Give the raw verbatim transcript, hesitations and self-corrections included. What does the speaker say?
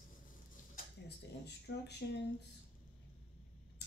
Here's the instructions.